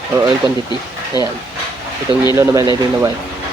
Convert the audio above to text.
Or oil quantity. Ayan. Itong yellow naman, ito na white.